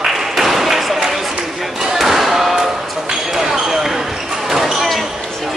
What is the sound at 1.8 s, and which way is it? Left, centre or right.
Slam, centre.